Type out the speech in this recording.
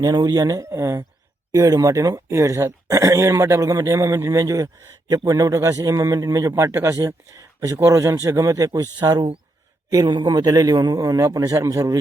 Nano યુરિયાને ઈયળ માટેનું, ઈયળ માટે આપણે ગમે તે એમામેન્ટિન મેન્જો 1.9% છે, એમામેન્ટિન મેન્જો 5% છે, પછી કોરોઝન છે, ગમે તે કોઈ સારું એરું ગમે તે લઈ લેવાનું અને આપણને સારામાં સારું.